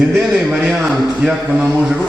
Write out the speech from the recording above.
Єдиний варіант, як вона може.